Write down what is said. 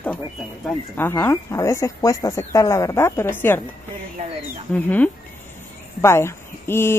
Cuesta bastante. Ajá, a veces cuesta aceptar la verdad, pero es cierto. Pero es la verdad. Vaya, y